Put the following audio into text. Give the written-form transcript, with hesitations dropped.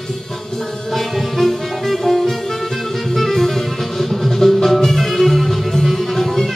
(no speech)